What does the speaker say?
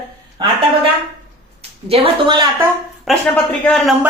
आता बघा, जेव्हा तुम्हाला आता प्रश्नपत्रिकेवर नंबर